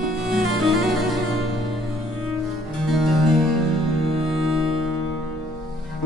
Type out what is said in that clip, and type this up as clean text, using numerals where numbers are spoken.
(no speech)